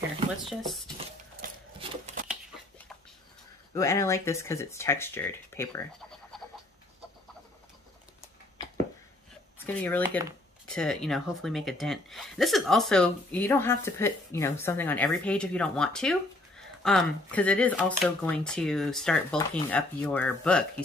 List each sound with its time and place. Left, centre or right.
0.5 s a woman's voice: centre
0.9 s a sound: right
3.7 s speech: centre
10.2 s a woman's voice: centre